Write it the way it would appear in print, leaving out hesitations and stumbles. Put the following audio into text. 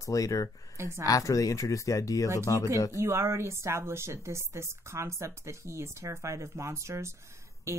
Later, exactly. After they introduced the idea of the Babadook. You already established that this concept that he is terrified of monsters.